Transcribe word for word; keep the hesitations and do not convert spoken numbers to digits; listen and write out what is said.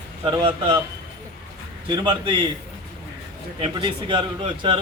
తర్వాత చిరుమర్తి ఎంపీటీసీ గారు కూడా వచ్చారు.